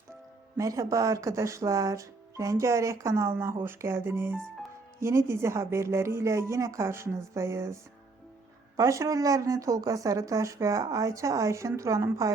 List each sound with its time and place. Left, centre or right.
0.5 s a woman's voice: right